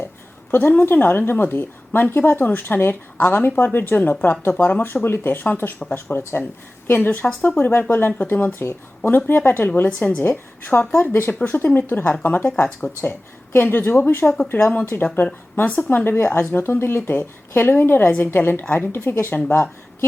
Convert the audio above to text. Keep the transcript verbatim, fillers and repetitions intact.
প্রধানমন্ত্রী নরেন্দ্র মোদী মন কি বাত অনুষ্ঠানের আগামী পর্বের জন্য প্রাপ্ত পরামর্শগুলিতে সন্তোষ প্রকাশ করেছেন। কেন্দ্রীয় স্বাস্থ্য ও পরিবার কল্যাণ প্রতিমন্ত্রী অনুপ্রিয়া প্যাটেল বলেছেন যে সরকার দেশে প্রসূতি মৃত্যুর হার কমাতে কাজ করছে। কেন্দ্রীয় যুব বিষয়ক ও ক্রীড়ামন্ত্রী ডক্টর মনসুখ মান্ডবীয় আজ নতুন দিল্লিতে খেলো India rising talent identification বা।